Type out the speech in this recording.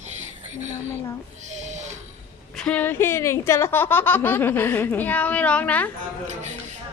ไม่ร้องไม่ร้อง พี่หนิงจะร้อง ไม่เอาไม่ร้องนะ